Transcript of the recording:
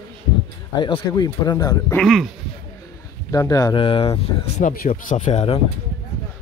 Nej, jag ska gå in på den där snabbköpsaffären.